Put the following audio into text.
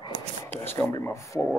That's gonna be my floor.